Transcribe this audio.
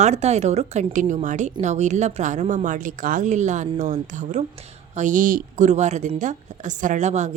ಮಾಡ್ತಾ ಇರೋರು ಕಂಟಿನ್ಯೂ ಮಾಡಿ. ನಾವು ಇಲ್ಲ ಪ್ರಾರಂಭ ಮಾಡಲಿಕ್ಕಾಗಲಿಲ್ಲ ಅನ್ನೋವಂತಹವರು ಈ ಗುರುವಾರದಿಂದ ಸರಳವಾಗಿ.